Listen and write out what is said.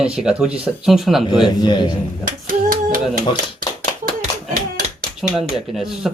씨가 도지사 충청남도에 계십니다. 이거는 박수. 충남대학교 내 수석.